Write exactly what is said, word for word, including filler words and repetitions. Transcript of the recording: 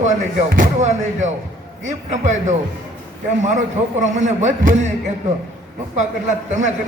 ફરવા લઈ જાઓ, ફરવા લઈ જાઓ, ગિફ્ટ અપાઈ દો. ત્યાં મારો છોકરો મને બચ બનીને કહેતો, પપ્પા, કેટલા તમે.